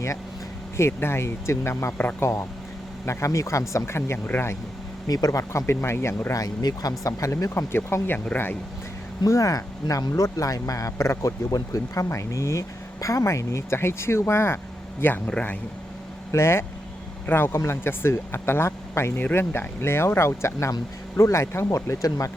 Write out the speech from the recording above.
เหตุใดจึงนำมาประกอบ นะคะมีความสำคัญอย่างไร มีประวัติความเป็นมาอย่างไร มีความสัมพันธ์และมีความเกี่ยวข้องอย่างไร เมื่อนำลวดลายมาปรากฏอยู่บนผืนผ้าไหมนี้ ผ้าไหมนี้จะให้ชื่อว่าอย่างไร และ เรากำลังจะสื่ออัตลักษณ์ไปในเรื่องใด แล้วเราจะนำลวดลายทั้งหมดเลยจนมา